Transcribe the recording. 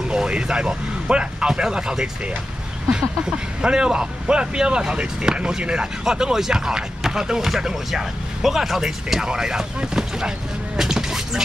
五个，你知无？我来后壁我头提一块啊，按呢好无？我来边仔我头提一块，咱讲真的来，好，等我一下，好来，好，等我一下，等我一下来，我甲头提一块啊，好来啦，来。